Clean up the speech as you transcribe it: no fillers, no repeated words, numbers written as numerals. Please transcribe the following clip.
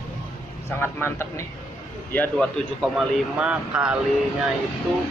Sangat mantap nih. Dia 27,5 kalinya itu.